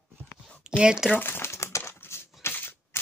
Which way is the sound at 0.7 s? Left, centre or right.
Centre.